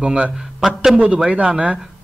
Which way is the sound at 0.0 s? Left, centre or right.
Right.